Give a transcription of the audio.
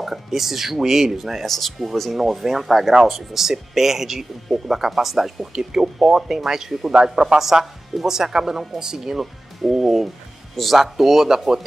Esses joelhos, né, essas curvas em 90 graus, você perde um pouco da capacidade. Por quê? Porque o pó tem mais dificuldade para passar e você acaba não conseguindo usar toda a potência.